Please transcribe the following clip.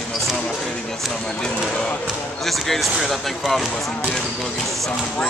You know, some I played against, some I didn't. But it's just a great experience, I think, for all of us, and be able to go against some of the great.